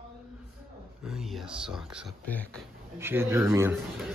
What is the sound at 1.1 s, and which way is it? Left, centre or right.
A man's voice, centre.